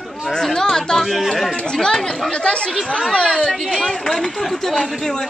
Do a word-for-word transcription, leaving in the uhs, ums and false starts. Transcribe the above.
Sinon, attends. Sinon, le- attends, chérie, prends euh, bébé. Ouais, mets-toi à côté avec le bébé, ouais.